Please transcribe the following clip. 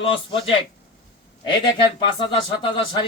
Loss project. এই দেখেন 5000 7000 শাড়ি।